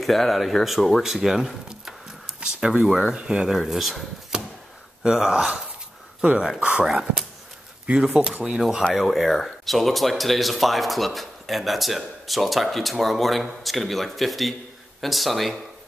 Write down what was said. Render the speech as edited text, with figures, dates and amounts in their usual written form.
Take that out of here so it works again. It's everywhere. Yeah, there it is. Ugh, look at that crap. Beautiful, clean Ohio air. So it looks like today's a 5 clip, and that's it. So I'll talk to you tomorrow morning. It's going to be like 50 and sunny.